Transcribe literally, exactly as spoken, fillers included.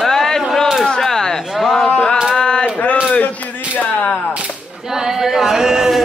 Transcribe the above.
Vai, trouxa! Vai, trouxa! Eu queria! Já era.